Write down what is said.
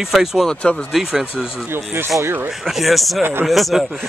You faced one of the toughest defenses you'll face all year, right? Yes, sir. Yes, sir.